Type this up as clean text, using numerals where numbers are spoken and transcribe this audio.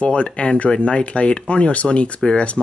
Default Android Nightlight on your Sony Xperia S.